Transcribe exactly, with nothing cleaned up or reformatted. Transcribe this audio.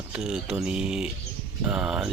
เตอร์ตัวนี้ อ่า.